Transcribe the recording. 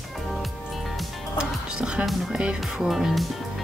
Dus dan gaan we nog even voor een